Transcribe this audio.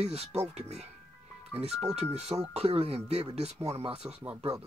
Jesus spoke to me, and he spoke to me so clearly and vivid this morning, my sister, my brother.